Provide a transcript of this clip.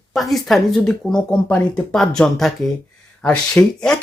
পাকিস্তানি যদি কোনো কোম্পানিতে 5 জন থাকে আর সেই এক